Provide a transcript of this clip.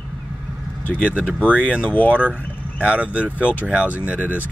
to get the debris and the water out of the filter housing that it is